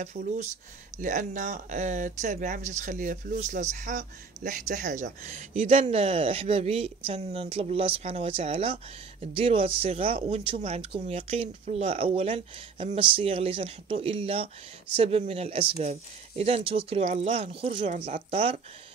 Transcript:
فلوس، لأن التابعة ما تتخليها فلوس لا صحة لا حتى حاجة. إذا أحبابي تنطلب الله سبحانه وتعالى ديروا هذه الصيغة وأنتم عندكم يقين في الله اولا، اما الصيغ اللي تنحطوا الا سبب من الأسباب. إذا نتوكلوا على الله، نخرجوا عند العطار.